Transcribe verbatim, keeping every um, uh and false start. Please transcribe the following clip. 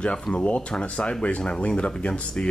Out from the wall, turn it sideways, and I've leaned it up against the